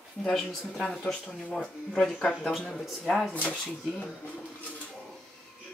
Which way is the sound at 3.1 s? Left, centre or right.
Centre.